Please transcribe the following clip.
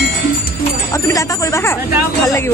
তুমি তাৰ পৰা কৰিবা হা, ভাল লাগিব।